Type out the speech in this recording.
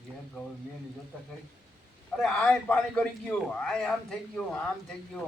યાર, હવે મેં જોતા ખરી, અરે આય પાણી કરી ગયું, આય આમ થઈ ગયું, આમ થઈ ગયું.